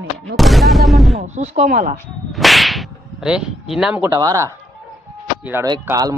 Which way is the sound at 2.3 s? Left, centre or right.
Centre.